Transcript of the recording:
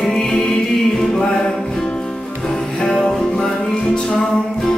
Lady in black, I held my tongue.